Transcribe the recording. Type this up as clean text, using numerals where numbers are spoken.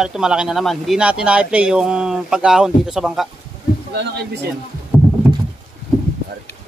Ito malaki na naman. Hindi natin na-play yung pag-ahon dito sa bangka. Wala na kay Vicente.